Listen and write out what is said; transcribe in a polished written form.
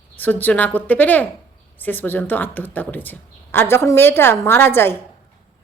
সহ্য না করতে পেরে শেষ পর্যন্ত আত্মহত্যা করেছে। আর যখন মেয়েটা মারা যায়।